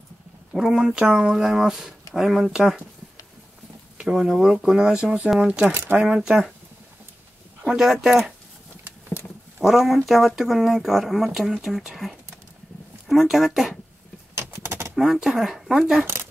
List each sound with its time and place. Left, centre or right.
0.5 s speech: centre
4.1 s speech: centre
7.6 s speech: centre
9.6 s speech: centre
14.3 s a sound: right
15.0 s speech: centre